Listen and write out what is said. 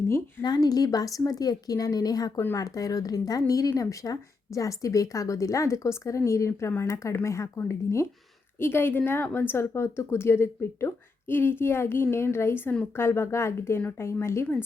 ನಾನಿಲ್ಲಿ ಬಾಸುಮತಿ ಅಕ್ಕಿನ ನೆನೆ ಹಾಕ್ಕೊಂಡು ಮಾಡ್ತಾ ಇರೋದ್ರಿಂದ ನೀರಿನ ಅಂಶ ಜಾಸ್ತಿ ಬೇಕಾಗೋದಿಲ್ಲ, ಅದಕ್ಕೋಸ್ಕರ ನೀರಿನ ಪ್ರಮಾಣ ಕಡಿಮೆ ಹಾಕ್ಕೊಂಡಿದ್ದೀನಿ. ಈಗ ಇದನ್ನು ಒಂದು ಸ್ವಲ್ಪ ಹೊತ್ತು ಕುದಿಯೋದಕ್ಕೆ ಬಿಟ್ಟು ಈ ರೀತಿಯಾಗಿ ಇನ್ನೇನು ರೈಸ್ ಒಂದು ಮುಕ್ಕಾಲು ಭಾಗ ಆಗಿದೆ ಅನ್ನೋ ಟೈಮಲ್ಲಿ ಒಂದು